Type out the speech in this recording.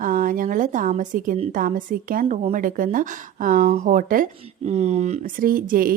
ഞങ്ങൾ താമസിക്കാൻ റൂമെടുക്കുന്ന ഹോട്ടൽ ശ്രീ ജയ്.